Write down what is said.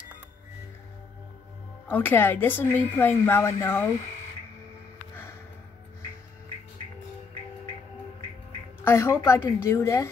Okay, this is me playing Marino. I hope I can do this.